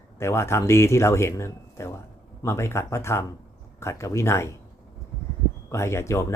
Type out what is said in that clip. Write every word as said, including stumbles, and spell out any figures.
แต่ว่าทำดีที่เราเห็นนั้นแต่ว่ามันไปขัดพระธรรมขัดกับวินัย ก็ให้ญาติโยม